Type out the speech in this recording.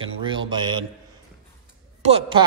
Real bad. But